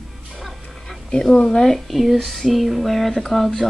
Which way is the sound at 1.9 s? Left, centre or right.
Centre.